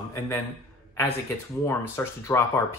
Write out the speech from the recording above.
And then as it gets warm, it starts to drop